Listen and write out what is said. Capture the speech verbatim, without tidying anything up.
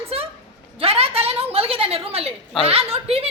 ಜ್ವರ, ತಲೆನೋವು, ಮಲಗಿದ್ದಾನೆ ರೂಮಲ್ಲಿ. ನಾನು ಟಿವಿ.